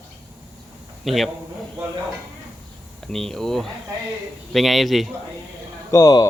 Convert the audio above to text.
นี่ครับ อันนี้โอ้ เป็นไง FC ก็